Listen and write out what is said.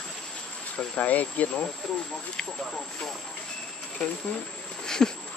សង្ស័យទៀតនោះ។ ឃើញ។